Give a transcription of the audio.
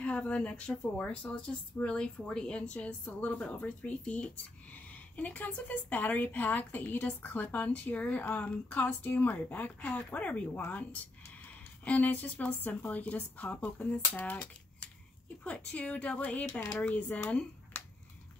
I have an extra 4, so it's just really 40 inches, so a little bit over 3 feet. And it comes with this battery pack that you just clip onto your costume or your backpack, whatever you want. And it's just real simple. You just pop open this back. You put 2 AA batteries in.